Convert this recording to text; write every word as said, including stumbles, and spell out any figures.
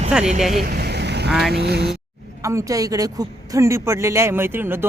झालेली आहे आणि आमच्या इकडे खूप थंडी पडलेली आहे मैत्रिणी. दोन.